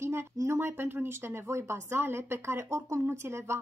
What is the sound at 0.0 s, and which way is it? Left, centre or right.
A woman's voice, right.